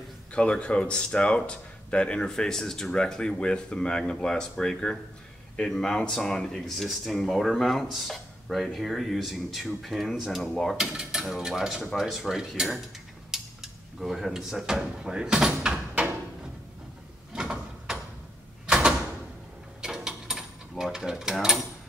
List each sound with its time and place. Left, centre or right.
0.3 s speech: centre
10.8 s mechanisms: centre
12.0 s speech: centre
13.3 s dishes: centre
15.9 s a sound: right
17.3 s sliding door: centre
18.7 s door: centre
19.8 s mechanisms: centre